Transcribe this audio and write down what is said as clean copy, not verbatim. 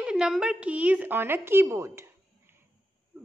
Number keys on a keyboard.